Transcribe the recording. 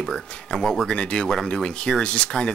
And what we're going to do, what I'm doing here is just kind of